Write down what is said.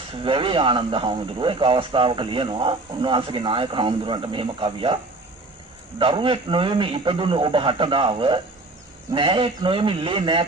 වැවේ ආනන්ද හාමුදුරුවෝ එක අවස්ථාවක ලියනවා උන්වහන්සේගේ නායක හාමුදුරුවන්ට මෙහෙම කවියක්. දරුවෙක් නොවෙමි ඉපදුණු ඔබ හටදාව, නෑයෙක් නොවෙමි ලේ නෑ.